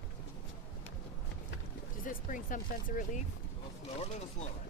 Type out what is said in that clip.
Does this bring some sense of relief? A little slower, a little slower.